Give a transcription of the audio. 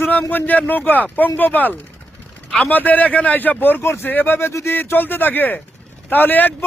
সুনামগঞ্জের নৌকা পঙ্গপাল আমাদের এখানে আইসা বোর করছে। এভাবে যদি চলতে থাকে তাহলে এক